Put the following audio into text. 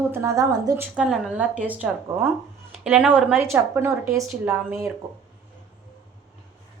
ஊற்றினா தான் வந்து சிக்கனில் நல்லா டேஸ்ட்டாக இருக்கும். இல்லைன்னா ஒரு மாதிரி சப்புன்னு ஒரு டேஸ்ட் இல்லாமல் இருக்கும்.